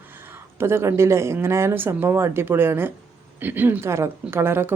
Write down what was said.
അപ്പോൾ ഇത് കണ്ടില്ലേ, എങ്ങനെയായാലും സംഭവം അടിപൊളിയാണ്. കളറൊക്കെ.